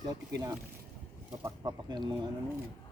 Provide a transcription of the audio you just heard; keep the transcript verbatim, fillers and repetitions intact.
Dati kina papak-papak yung mga ano nun eh.